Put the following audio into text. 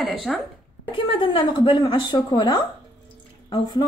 على جنب كما درنا من قبل مع الشوكولا او flan.